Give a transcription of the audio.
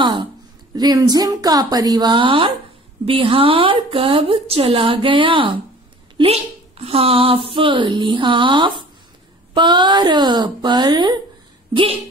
रिमझिम का परिवार बिहार कब चला गया? लिहाफ लिहाफ, पर।